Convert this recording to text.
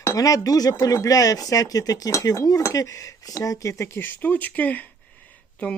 Вона дуже полюбляє всякі такі фігурки, всякі такі штучки. Тому.